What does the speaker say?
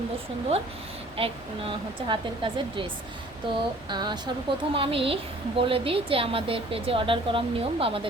সুন্দর সুন্দর এক হচ্ছে হাতের কাজের ড্রেস। তো সর্বপ্রথম আমি বলে দিই যে আমাদের পেজে অর্ডার করার নিয়ম বা আমাদের।